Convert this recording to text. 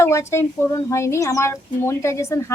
Watch time পূরণ হয়নি, আমার মনিটাইজেশন।